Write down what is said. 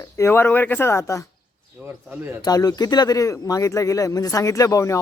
व्यवहार वगैरे कसा आता? व्यवहार चालू आहे आता. चालू. कितीला तरी मागितलं गेलंय, म्हणजे सांगितलं भाऊने?